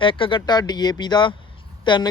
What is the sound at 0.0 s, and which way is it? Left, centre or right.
A man's voice, left.